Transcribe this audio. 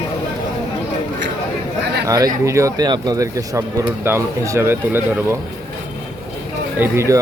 আরেক ভিডিওতে আপনাদেরকে সব গরুর দাম হিসাবে তুলে ধরবো। এই ভিডিও।